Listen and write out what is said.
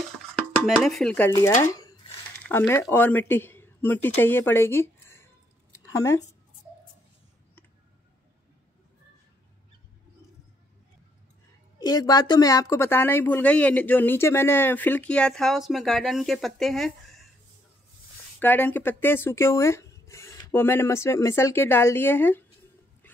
मैंने फिल कर लिया है। अब मैं और मिट्टी चाहिए पड़ेगी हमें। एक बात तो मैं आपको बताना ही भूल गई, ये जो नीचे मैंने फिल किया था उसमें गार्डन के पत्ते हैं, गार्डन के पत्ते सूखे हुए, वो मैंने मिसल के डाल दिए हैं।